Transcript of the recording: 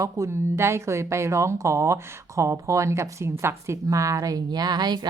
คุณได้เคยไปร้องขอพรกับสิ่งศักดิ์สิทธิ์มาอะไรอย่างเงี้ยให้